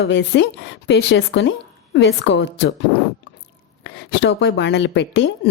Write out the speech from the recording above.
వేసి పేస్ట్ చేసుకొని వేసుకోవచ్చు. స్టవ్ పై బాణలు పెట్టి.